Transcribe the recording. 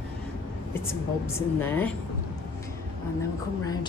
Bits and bobs in there. And then we come round.